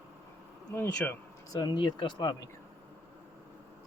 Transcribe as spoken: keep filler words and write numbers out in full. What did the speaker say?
Ну нічого, це не є така слабенька.